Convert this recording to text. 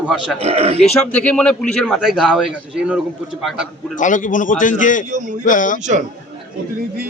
ভরসা নেই। এসব দেখে মনে হয় পুলিশের মাথায় ঘা হয়ে গেছে, সেই জন্য ওরকম করছে পাগলা কুকুরের। তাহলে কি মনে করছেন যে মহিলা কমিশন প্রতিনিধি।